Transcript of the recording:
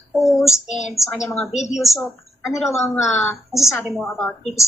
Post and sa kanyang mga video. So, ano raw ang masasabi mo about VP?